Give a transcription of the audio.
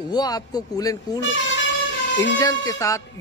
वो आपको cool and cooled engine के साथ।